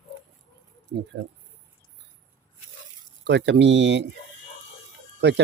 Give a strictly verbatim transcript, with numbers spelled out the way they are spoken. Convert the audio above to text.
นี่ครับ ก็จะมี ก็จะ